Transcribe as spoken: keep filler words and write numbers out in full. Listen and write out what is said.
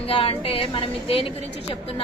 అంటే మనం దేని గురించి చెప్తున్నాం?